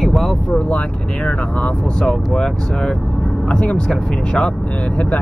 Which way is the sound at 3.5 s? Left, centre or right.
Left.